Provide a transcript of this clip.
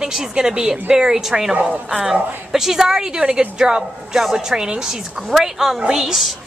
Think she's going to be very trainable. But she's already doing a good job with training. She's great on leash.